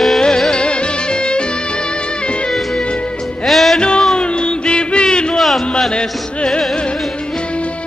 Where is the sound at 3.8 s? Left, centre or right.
Left.